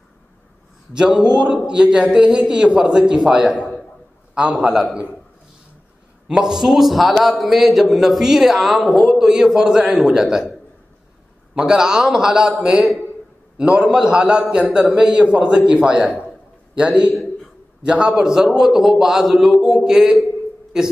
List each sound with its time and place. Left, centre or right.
0.9 s a man's voice: centre
4.6 s a man's voice: centre
6.2 s a man's voice: centre
11.5 s a man's voice: centre
18.1 s a man's voice: centre